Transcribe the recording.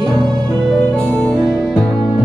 (no speech)